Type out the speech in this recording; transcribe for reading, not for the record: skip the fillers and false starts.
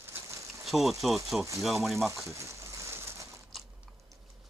超超超ギガ盛りマックスですよ。